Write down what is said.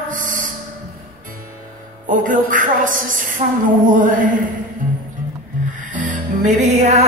Or build crosses from the wood. Maybe I.